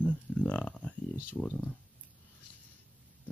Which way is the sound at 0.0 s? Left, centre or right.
Left.